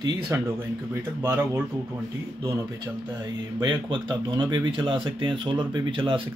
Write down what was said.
30 अंडों का incubator 12 volt 220 दोनों पे चलता है। ये बयक वक्त आप दोनों पे भी चला सकते हैं, सोलर पे भी चला सकते।